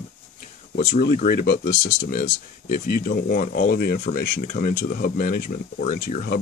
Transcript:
What's really great about this system is if you don't want all of the information to come into the hub management or into your hub